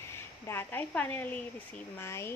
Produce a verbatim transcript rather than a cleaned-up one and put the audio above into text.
that I finally received my